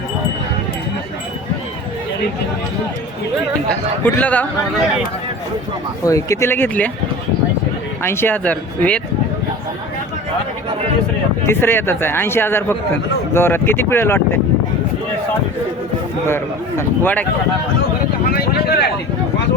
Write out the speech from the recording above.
कुठलं गाव? होय, कितीला घेतले? 80,000. वेत तिसऱ्या येताच आहे. 80,000 फक्त. जोरात. किती पिळेल वाटतंय? बरं बरं, वडा.